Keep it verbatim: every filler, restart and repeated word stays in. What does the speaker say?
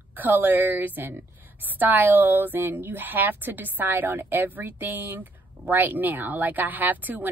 Colors and styles, and you have to decide on everything right now. Like I have to when